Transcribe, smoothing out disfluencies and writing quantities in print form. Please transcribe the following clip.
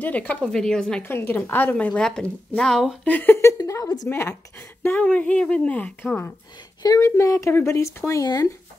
Did a couple videos and I couldn't get them out of my lap, and now, now it's Mac. Now we're here with Mac, huh? Here with Mac, everybody's playing.